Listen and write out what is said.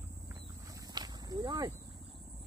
Ui ơi.